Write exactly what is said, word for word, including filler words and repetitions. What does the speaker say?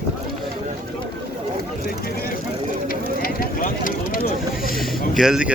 Geldik.